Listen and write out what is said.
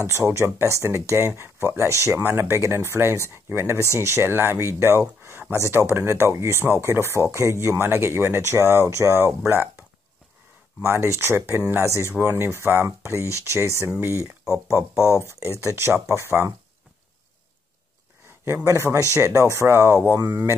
Told you I'm best in the game. Fuck that shit, man, I'm bigger than flames. You ain't never seen shit like me, though. Man's is doper than the dope you smoke. Who the fuck are you, man? I get you in the chow, chow, blap. Man is tripping as he's running, fam. Please chasing me up above is the chopper, fam. You ain't ready for my shit, though, for 1 minute.